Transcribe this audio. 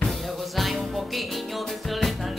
E gozai un poquiño desa letanía.